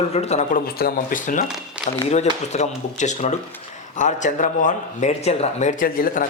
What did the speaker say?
ఉంటాడు, తనకు కూడా పుస్తకం పంపిస్తున్నా. తను ఈరోజే పుస్తకం బుక్ చేసుకున్నాడు. Are Chandramohan, Medchal జిల్లా, తనకు.